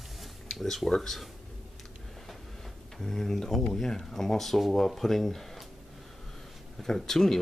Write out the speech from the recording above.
This works. And oh yeah, I'm also putting, I got a Tounee